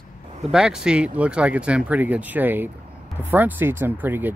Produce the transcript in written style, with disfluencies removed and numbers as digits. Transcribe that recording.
The back seat looks like it's in pretty good shape. The front seat's in pretty good